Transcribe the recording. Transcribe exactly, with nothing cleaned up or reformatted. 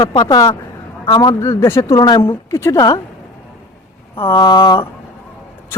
পাতা আমাদের দেশের তুলনায় কিছুটা।